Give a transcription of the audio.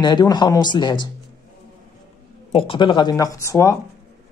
هادي ونحاول نوصل لهادي. وقبل غادي ناخد soit.